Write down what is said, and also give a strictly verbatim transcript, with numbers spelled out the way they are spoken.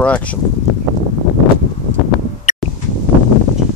Action.